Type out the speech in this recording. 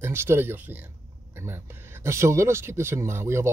instead of your sin. Amen. And so let us keep this in mind. We have